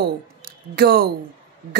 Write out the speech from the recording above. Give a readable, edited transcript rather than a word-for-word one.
Go.